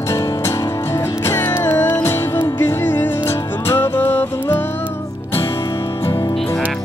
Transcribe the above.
You can't even give the love of the love.